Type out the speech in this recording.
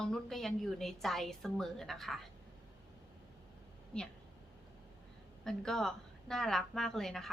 องนุ่นก็ยังอยู่ในใจเสมอนะคะ เนี่ย มันก็น่ารักมากเลยนะคะ